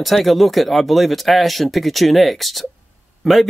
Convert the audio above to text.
Take a look at, I believe it's Ash and Pikachu next. Maybe.